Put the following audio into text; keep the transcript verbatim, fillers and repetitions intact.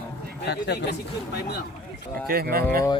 อยู่นี่ก็สิขึ้นไปเมือง โอเคมามา โดย.